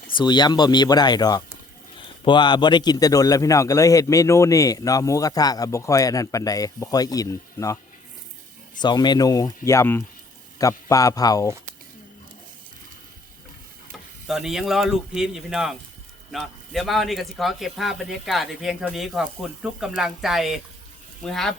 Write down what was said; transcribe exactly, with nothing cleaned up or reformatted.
สู่ยำบ่มีบ่ได้ดอก เพราะว่าบ่ได้กินแต่ดนแล้วพี่น้องก็เลยเฮ็ดเมนูนี่เนาะหมูกระทะก็บ่ค่อยอันนั้นปานใดบ่ค่อยอินเนาะ สองเมนูยำ กับปลาเผา ตอนนี้ยังรอลูกทีมอยู่พี่น้อง เนาะเดี๋ยวมาวันนี้ก็สิขอเก็บภาพบรรยากาศในเพียงเท่านี้ขอบคุณทุกกำลังใจ มือหา